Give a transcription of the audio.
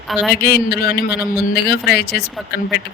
అలాగే ఇందులోని మనం ముందుగా ఫ్రై చేసి పక్కన.